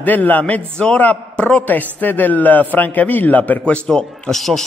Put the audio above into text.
Della mezz'ora proteste del Francavilla per questo sospetto.